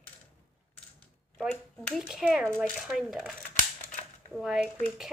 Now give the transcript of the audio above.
Like, we can, like, kinda. Like, we